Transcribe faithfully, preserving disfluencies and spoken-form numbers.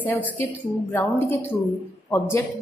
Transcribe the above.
है उसके through, ground के थ्रू ऑब्जेक्ट।